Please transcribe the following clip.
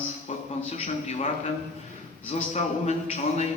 Pod Poncjuszem Piłatem, został umęczony i